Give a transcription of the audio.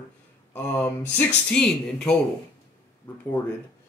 16 in total reported.